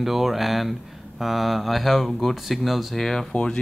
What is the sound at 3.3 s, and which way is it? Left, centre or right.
Speech, centre.